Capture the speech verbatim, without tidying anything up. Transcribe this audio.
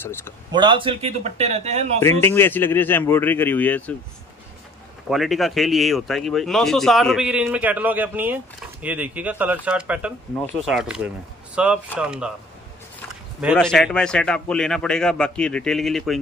Sir इसका। Modal silk के दुपट्टे रहते हैं। नौ सौ प्रिंटिंग भी ऐसी लग रही है जैसे एम्ब्रॉयडरी करी हुई है। क्वालिटी का खेल यही होता है कि भाई चीज़ नौ सौ साठ दिखती है। रुपए की रेंज में कैटलॉग है अपनी ये। ये देखिएगा colour chart pattern नौ सौ साठ रुपये में सब शानदार बेहतरीन। पूरा set bye set आपको लेना पड़ेगा, बाकी रिटेल के लिए कोई।